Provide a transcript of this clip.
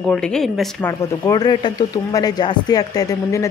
ಗೋಲ್ಡಿಗೆ invest ಮಾಡ್ಬೋದು. Gold rate ಅಂತೂ ತುಂಬಾ ಜಾಸ್ತಿ ಆಗ್ತಾ ಇದೆ. ಮುಂದಿನ.